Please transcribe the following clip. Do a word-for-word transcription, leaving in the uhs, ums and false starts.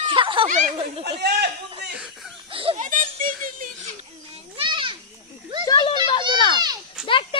চলুন বন্ধুরা, দেখতে।